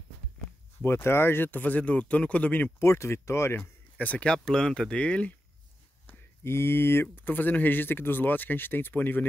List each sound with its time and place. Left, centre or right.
0.8 s speech: left
2.8 s speech: left
3.5 s speech: left
6.4 s speech: left
7.2 s speech: left